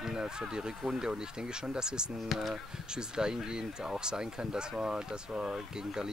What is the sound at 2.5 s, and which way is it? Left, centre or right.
Speech, right.